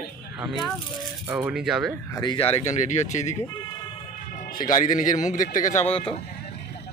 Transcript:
আমি উনি যাবে, আর এই যে আরেকজন রেডি হচ্ছে এইদিকে, সে গাড়িতে নিজের মুখ দেখতে গেছে আপাতত।